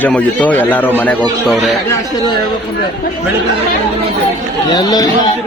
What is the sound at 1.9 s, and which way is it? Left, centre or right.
Speech, centre.